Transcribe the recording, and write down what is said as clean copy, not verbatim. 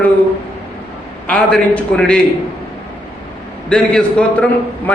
ఆదరించుకొనుడి. దేనికి స్తోత్రం.